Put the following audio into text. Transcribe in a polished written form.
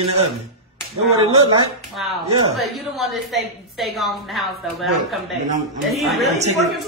In the oven. That's what it looked like. Wow. Yeah. But you the one that stay gone from the house though. But I'm coming back. He really working.